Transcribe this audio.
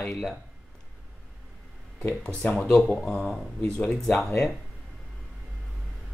File che possiamo dopo visualizzare.